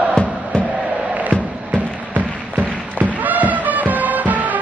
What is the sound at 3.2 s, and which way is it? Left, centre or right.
Music, right.